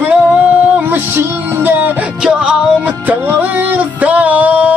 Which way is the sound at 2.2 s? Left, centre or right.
Centre.